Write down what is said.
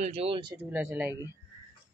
जोर से झूला चलाएगी।